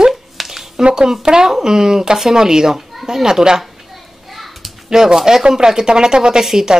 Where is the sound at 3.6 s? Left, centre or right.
Centre.